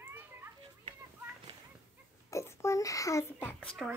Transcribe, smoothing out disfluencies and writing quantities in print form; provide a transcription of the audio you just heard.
This one has a backstory.